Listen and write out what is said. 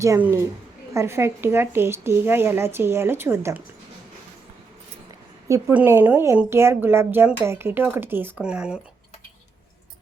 జామ్ని పర్ఫెక్ట్గా టేస్టీగా ఎలా చేయాలో చూద్దాం. ఇప్పుడు నేను ఎంటీఆర్ గులాబ్ జామ్ ప్యాకెట్ ఒకటి తీసుకున్నాను.